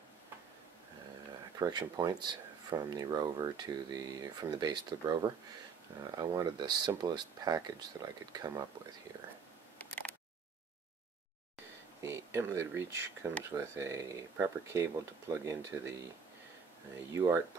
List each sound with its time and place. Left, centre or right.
1.6 s speech: centre
9.8 s single-lens reflex camera: centre
12.0 s speech: centre
17.1 s speech: centre